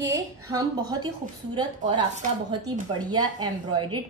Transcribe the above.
ये हम बहुत ही खूबसूरत और आपका बहुत ही बढ़िया एम्ब्रॉयडर्ड।